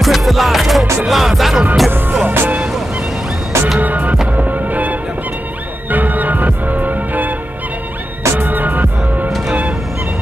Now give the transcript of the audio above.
Crystallize coke and lines, I don't give a fuck.